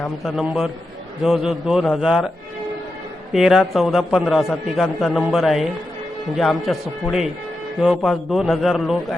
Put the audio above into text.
आमचा नंबर जवळजवळ 2013, 14, 15 असा तिघांचा नंबर आहे. म्हणजे आमच्या पुढे जवळपास 2000 लोक.